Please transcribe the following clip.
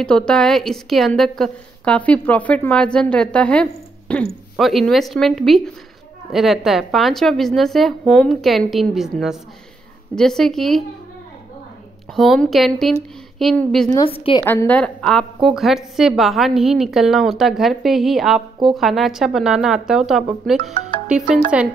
होता है। इसके अंदर काफ़ी प्रॉफिट मार्जिन रहता है और इन्वेस्टमेंट भी रहता है। पांचवा बिजनेस है home canteen business. जैसे कि home canteen in business के अंदर आपको घर से बाहर नहीं निकलना होता, घर पे ही आपको खाना अच्छा बनाना आता हो तो आप अपने टिफ़िन।